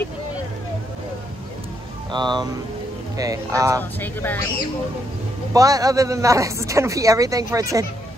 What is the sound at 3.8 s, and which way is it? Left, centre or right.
Speech, centre.